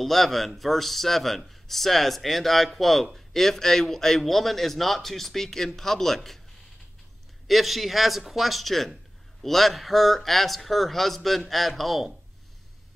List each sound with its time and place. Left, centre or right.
0.0 s speech: centre
7.4 s speech: centre